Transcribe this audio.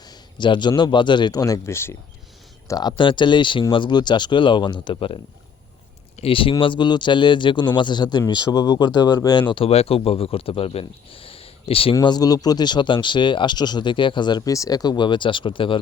যার জন্য বাজার রেট অনেক বেশি। তা আপনারা চাইলে এই শিং মাছগুলো চাষ করে লাভবান হতে পারেন। এই শিং মাছগুলো চাইলে যে কোনো মাছের সাথে মিশ্রভাবেও করতে পারবেন অথবা এককভাবে করতে পারবেন। এই শিং মাছগুলো প্রতি শতাংশে 800 থেকে 1000 পিস এককভাবে চাষ করতে পারবেন।